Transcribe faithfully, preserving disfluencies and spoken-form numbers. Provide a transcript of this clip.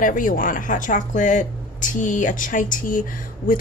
Whatever you want, a hot chocolate, tea, a chai tea with